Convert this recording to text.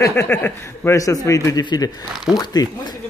Бо я сейчас выйду дефиле. Ух ты!